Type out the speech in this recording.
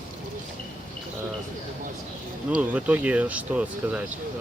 Ну, в итоге, что сказать?